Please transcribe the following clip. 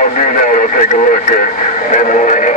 I'll do that. I'll take a look. Maybe we